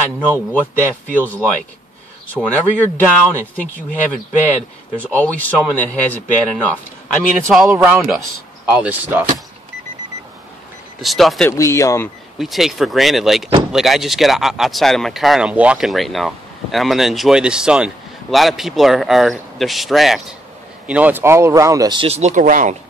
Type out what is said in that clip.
Know what that feels like. So whenever you're down and think you have it bad, there's always someone that has it bad enough. I mean, it's all around us, all this stuff. The stuff that we take for granted, like I just got outside of my car and I'm walking right now, and I'm going to enjoy the sun. A lot of people are they're strapped. You know, it's all around us. Just look around.